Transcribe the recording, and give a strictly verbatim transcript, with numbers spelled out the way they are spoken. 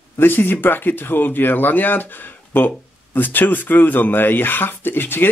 This is your bracket to hold your lanyard, but there's two screws on there. You have to, if to get